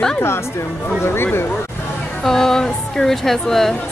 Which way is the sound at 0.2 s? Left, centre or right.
Left.